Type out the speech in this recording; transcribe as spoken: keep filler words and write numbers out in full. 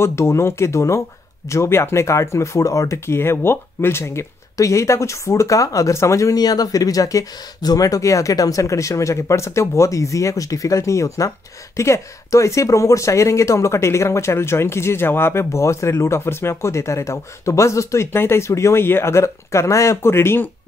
दोनों के दोनों जो भी आपने कार्ट में फूड ऑर्डर किए हैं वो मिल जाएंगे। तो यही था कुछ फूड का। अगर समझ में नहीं आता फिर भी जाके जोमेटो के यहाँ के terms and condition में जाके पढ़ सकते हो, बहुत ईजी है, कुछ डिफिकल्ट नहीं है उतना, ठीक है। तो ऐसे ही प्रोमो कोड चाहिए रहेंगे तो हम लोग का टेलीग्राम का चैनल ज्वाइन कीजिए, जहाँ वहाँ पे बहुत सारे लूट ऑफर्स मैं आपको देता रहता हूँ। तो बस दोस्तों इतना ही था इस वीडियो में। ये अगर करना है आपको रिडीम।